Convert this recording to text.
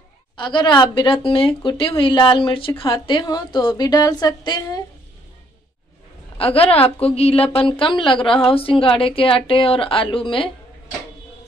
अगर आप व्रत में कुटी हुई लाल मिर्च खाते हो तो भी डाल सकते हैं। अगर आपको गीलापन कम लग रहा हो सिंगाड़े के आटे और आलू में।